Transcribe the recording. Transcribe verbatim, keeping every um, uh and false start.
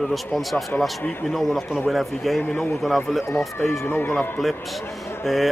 Response after last week. We know we're not going to win every game. We know we're going to have a little off days. We know we're going to have blips. Uh,